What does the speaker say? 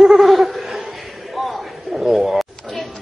Wow.